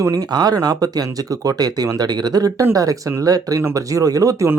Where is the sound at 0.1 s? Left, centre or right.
Right.